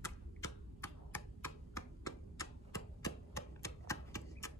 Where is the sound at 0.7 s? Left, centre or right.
Centre.